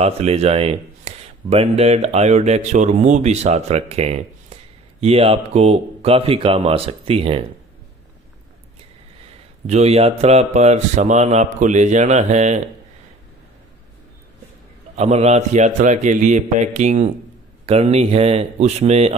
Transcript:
साथ ले जाएं। बैंडेड, आयोडेक्स और मुंह भी साथ रखें, ये आपको काफ़ी काम आ सकती हैं। जो यात्रा पर सामान आपको ले जाना है, अमरनाथ यात्रा के लिए पैकिंग करनी है, उसमें।